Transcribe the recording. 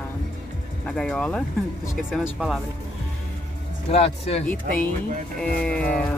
gaiola. Tô esquecendo as palavras. Grazie. E tem.